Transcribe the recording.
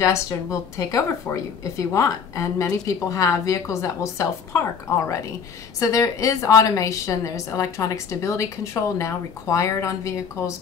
Congestion will take over for you if you want. And many people have vehicles that will self-park already. So there is automation. There's electronic stability control now required on vehicles.